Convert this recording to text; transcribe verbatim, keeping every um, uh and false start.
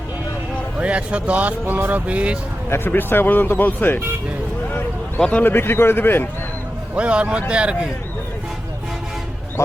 ওই একশো দশ, পনেরো, বিশ। একশো বিশ টাকা পর্যন্ত বলছে। কত হলে বিক্রি করে দিবেন? ওই ওর মধ্যে আর কি।